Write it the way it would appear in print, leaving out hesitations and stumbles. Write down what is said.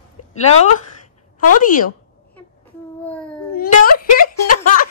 No? How old are you? No, you're not.